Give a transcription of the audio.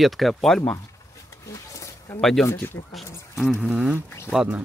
Редкая пальма. Пойдемте. Угу. Ладно.